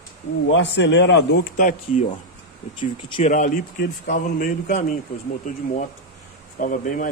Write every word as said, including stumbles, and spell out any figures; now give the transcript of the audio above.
O acelerador que tá aqui, ó. Eu tive que tirar ali porque ele ficava no meio do caminho, pois o motor de moto ficava bem mais